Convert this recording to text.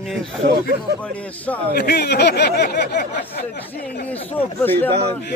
Socru بڑے سان۔ اڅکزئی یوسف بس۔